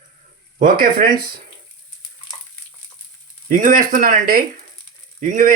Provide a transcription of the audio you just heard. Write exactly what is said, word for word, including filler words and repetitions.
Okay friends, ఇంగు వేస్తున్నానండి. ఇంగు.